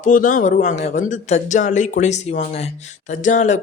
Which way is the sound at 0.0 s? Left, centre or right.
Left.